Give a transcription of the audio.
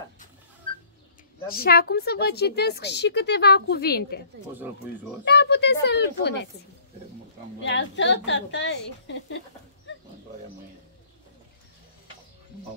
Și acum să vă citesc și câteva cuvinte. Poți să-l pui jos? Da, puteți să-l puneți. E al tău, tăi. Mă doare mâine.